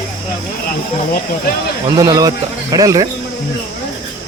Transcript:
1.40. ಕಡೆ ಅಲ್ರಿ?